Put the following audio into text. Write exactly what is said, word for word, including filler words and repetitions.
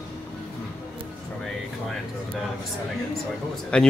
Hmm. From a client over there that was selling it, so I bought it. And you